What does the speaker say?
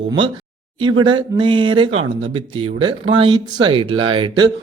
ഇവിടെ നേരെ കാണുന്ന ഭിത്തിയുടെ റൈറ്റ് സൈഡിലായിട്ട്.